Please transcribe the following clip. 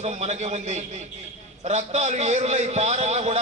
మనకే ఉంది. రక్తాలు ఏరులై పారంగా కూడా.